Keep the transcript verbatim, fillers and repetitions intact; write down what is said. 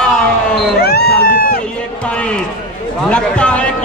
Service से एक point लगता है।